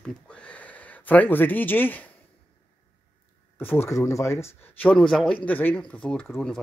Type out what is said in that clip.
People. Frank was a DJ before coronavirus. Sean was a lighting designer before coronavirus.